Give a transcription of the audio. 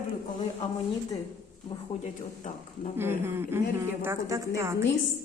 Люблю, коли амоніти виходять отак наверх. Енергія виходить не вниз.